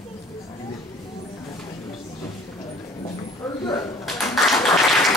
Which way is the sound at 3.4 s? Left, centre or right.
Centre.